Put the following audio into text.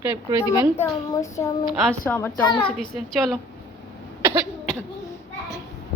Subscribe করে দিবেন। আচ্ছা, আমারটা মুছে দিছে, চলো।